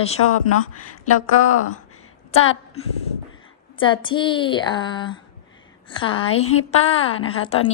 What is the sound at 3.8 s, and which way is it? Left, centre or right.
A woman's voice, centre.